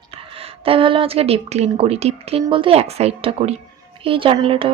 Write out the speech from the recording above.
তাই ভাবলাম আজকে ডিপ ক্লিন করি। ডিপ ক্লিন বলতে এক সাইডটা করি, এই জানালাটা।